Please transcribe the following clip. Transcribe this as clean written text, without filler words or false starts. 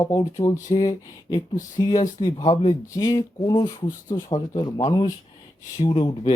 Out চলছে। একটু seriously ভাবলে যে কোনো সুস্থ সচেতন মানুষ শিউরে উঠবে।